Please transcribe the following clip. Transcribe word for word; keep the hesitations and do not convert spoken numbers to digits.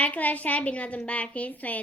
Arkadaşlar, benim adım Berfin, soyadım.